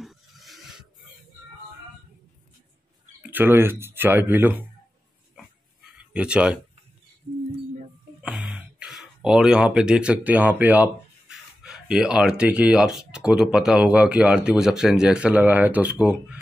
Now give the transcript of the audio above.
चलो ये चाय पी लो, ये चाय। और यहाँ पे देख सकते हैं, यहाँ पे आप ये आरती की, आपको तो पता होगा कि आरती को जब से इंजेक्शन लगा है तो उसको।